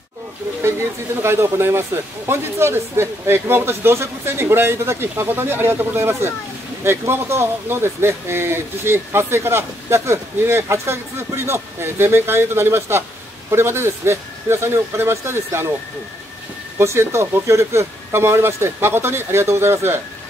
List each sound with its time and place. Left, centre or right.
0.6 s speech: right
16.7 s speech: right